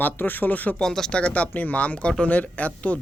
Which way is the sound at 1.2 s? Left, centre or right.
Left.